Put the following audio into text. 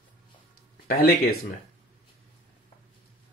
पहले केस में।